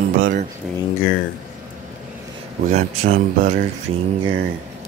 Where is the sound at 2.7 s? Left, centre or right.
Right.